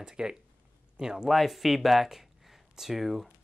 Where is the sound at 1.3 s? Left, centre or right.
Centre.